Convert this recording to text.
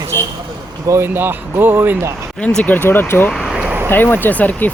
Govinda Govinda. Friends ఇక్కడ చూడొచ్చు, time వచ్చేసరికి.